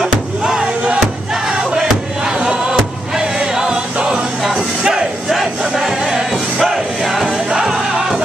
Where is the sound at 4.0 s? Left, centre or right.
Centre.